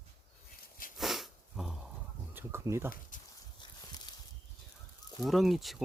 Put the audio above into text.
엄청 큽니다. 구렁이 치고.